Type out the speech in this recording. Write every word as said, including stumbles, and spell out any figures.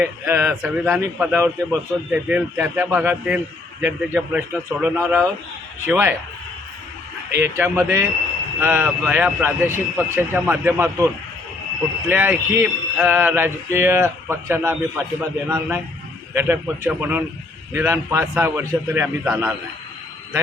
अ, संविधानिक पदावरती बसून तेथील त्या त्या भागातील जनतेचे प्रश्न सोडवणार आहोत. शिवाय याच्यामध्ये अ, या प्रादेशिक पक्षाच्या माध्यमातून कुठल्याही अ, राजकीय पक्षांना आम्ही पाठिंबा देणार नाही. घटक पक्ष म्हणून निदान पाच सहा वर्ष तरी आम्ही जाणार नाही.